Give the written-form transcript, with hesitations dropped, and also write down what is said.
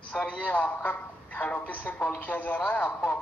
Sir ये आपका head office से कॉल किया जा रहा है, आपको।